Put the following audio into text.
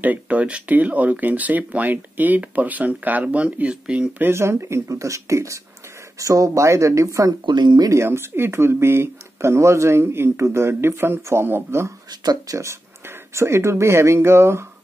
Eutectoid steel, or you can say 0.8% carbon is being present into the steels. So by the different cooling mediums, it will be converging into the different form of the structures. So it will be having a